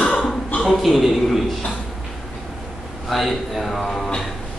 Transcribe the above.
Talking in English. I